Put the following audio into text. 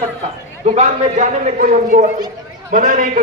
सकता, दुकान में जाने में कोई हमको मना नहीं कर।